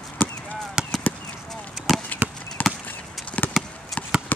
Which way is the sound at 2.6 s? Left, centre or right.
Left.